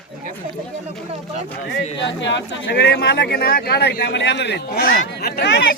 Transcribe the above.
सगळे मालक आहे ना, काढायच्या टायमाला येणार आहेत.